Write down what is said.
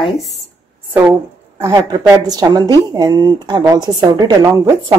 Nice. So I have prepared this chammandi and I have also served it along with some